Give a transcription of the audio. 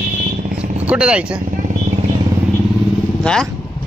कुठं जायचं? हा.